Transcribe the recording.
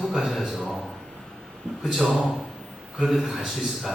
가셔야죠. 그렇죠? 그런데 다 갈 수 있을까요?